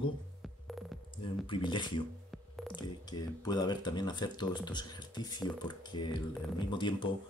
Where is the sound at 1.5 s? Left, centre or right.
Centre.